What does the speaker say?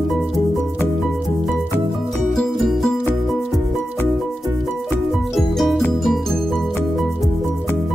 (no speech)